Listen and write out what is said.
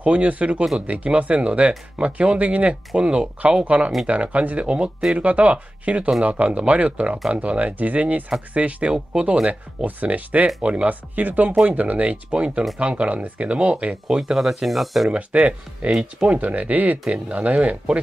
購入することできませんので、基本的にね、今度買おうかなみたいな感じで思っている方は、ヒルトンのアカウント、マリオットのアカウントはね、事前に作成しておくことをね、お勧めしております。ヒルトンポイントのね、1ポイントの単価なんですけども、こういった形になっておりまして、1ポイントね、0.74円。これ